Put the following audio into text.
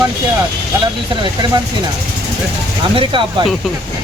మనిషి కలర్ చూసిన ఎక్కడి మనిషినా? అమెరికా అబ్బాయి.